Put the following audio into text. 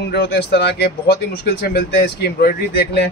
रहे होते हैं इस तरह के, बहुत ही मुश्किल से मिलते हैं। इसकी एम्ब्रॉयडरी देख लें।